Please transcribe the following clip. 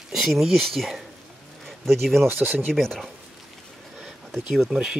70 до 90 сантиметров. Вот такие вот морщины.